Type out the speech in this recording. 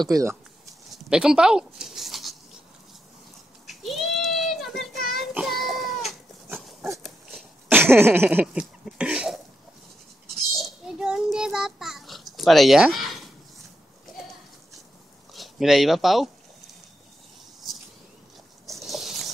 Cuido. Ve con Pau. ¡Sí! ¡No me alcanza! ¿De dónde va Pau? Para allá. Mira, ahí va Pau.